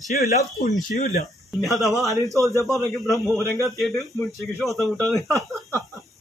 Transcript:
മുൻഷിയുമില്ല കുൻഷിയുമില്ല. പിന്നെ അഥവാ ആരെയും ചോദിച്ചാൽ പറഞ്ഞെങ്കിൽ ബ്രഹ്മപുരം കത്തിയിട്ട് മുൻഷിക്ക് ശ്വാസം മുട്ടാന്ന്.